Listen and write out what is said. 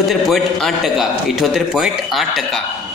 78.8%, 78.8%.